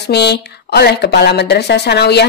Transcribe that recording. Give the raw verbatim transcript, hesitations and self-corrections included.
Resmi oleh Kepala Madrasah Tsanawiyah.